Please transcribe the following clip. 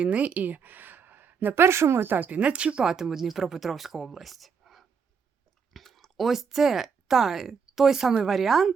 Війни і на першому етапі не чіпатимуть Дніпропетровську область. Ось це той самий варіант.